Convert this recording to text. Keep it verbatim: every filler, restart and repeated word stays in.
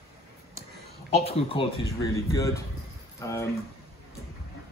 Optical quality is really good. Um,